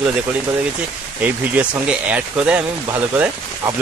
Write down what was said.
Recording করে রেখেছি, এই ভিডিওর সঙ্গে অ্যাড করে আমি ভালো করে আপলোড।